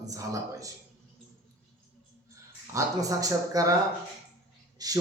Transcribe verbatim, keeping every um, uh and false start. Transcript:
झाला पाहिजे. आत्मसाक्षात्कारा.